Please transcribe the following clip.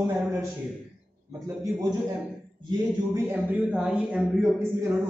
Glomerular shape, मतलब कि वो जो ये जो भी एम्ब्रियो था, ये एम्ब्रियो किस में कन्वर्ट।